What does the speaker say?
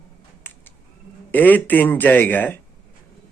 এই তিন জায়গায়।